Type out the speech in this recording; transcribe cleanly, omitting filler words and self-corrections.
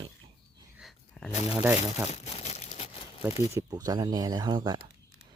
อันนั้นเราได้เนาะครับ เพื่อที่สิปลูกสะระแหน่แล้วเราก็